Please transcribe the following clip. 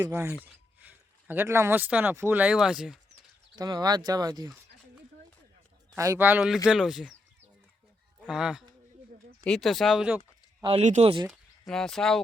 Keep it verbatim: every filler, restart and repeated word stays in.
પાસેથી. આ કેટલા મસ્તના ફૂલ આવ્યા છે, તમે વાત જવા દો. આ ઈ પાલો લીધેલો છે. હા, એ તો સાવ જો આ લીધો છે અને આ સાવ.